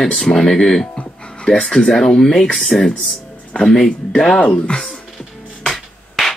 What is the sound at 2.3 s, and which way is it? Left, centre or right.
Speech, left.